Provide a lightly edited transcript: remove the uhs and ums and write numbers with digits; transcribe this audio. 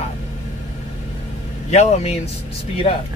Yellow means speed up.